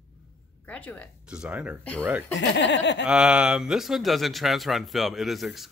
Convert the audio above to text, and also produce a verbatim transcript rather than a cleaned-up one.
Graduate. Designer, correct. um, this one doesn't transfer on film. It is exclusively.